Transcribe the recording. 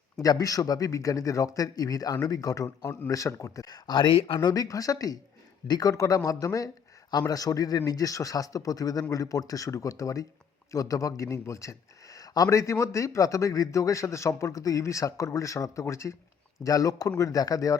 যা বিশ্বব্যাপী বিজ্ঞানীদের রক্তের ইভির আণবিক গঠন অন্বেষণ করতে। আর এই আণবিক ভাষাটি ডিকোড করার মাধ্যমে আমরা শরীরের নিজস্ব স্বাস্থ্য প্রতিবেদনগুলি পড়তে শুরু করতে পারি, অধ্যাপক গিনিং বলছেন। আমরা ইতিমধ্যেই প্রাথমিক হৃদরোগের সাথে সম্পর্কিত ইভি স্বাক্ষরগুলি শনাক্ত করেছি, যা লক্ষণগুলি দেখা দেওয়ার।